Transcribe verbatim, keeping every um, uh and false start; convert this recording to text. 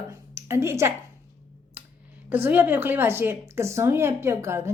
အန်တီအကြိုက်ကစွန်းရွက်ပြုတ်ကလေးပါရှင်။ကစွန်းရွက်ပြုတ်က